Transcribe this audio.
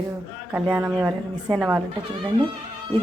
కళ్యాణం ఎవరైనా మిస్ అయిన వాళ్ళు ఉంటే చూడండి. ఇది.